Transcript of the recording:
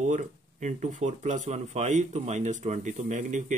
4 into 4 plus 1 5, तो -20, तो magnification.